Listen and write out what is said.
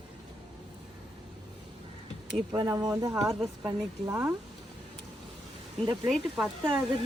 இப்போ நம்ம வந்து ஹார்வெஸ்ட் பண்ணிக்கலாம். இந்த பிளேட்டு பத்தாதுன்னு.